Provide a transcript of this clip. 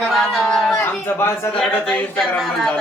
आमचं बाळ सदा रडत इंस्टाग्राम.